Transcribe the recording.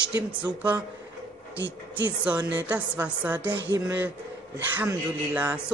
Stimmt super. Die Sonne, das Wasser, der Himmel. Alhamdulillah.